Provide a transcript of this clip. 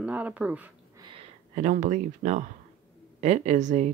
Not a proof. I don't believe. No. It is a